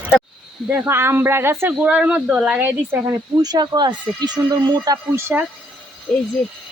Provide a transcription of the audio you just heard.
দেখো আমড়া গাছের গোড়ার মধ্যে লাগাই দিছে, এখানে পুঁইশাকও আছে, কি সুন্দর মোটা পুঁইশাক। এই যে।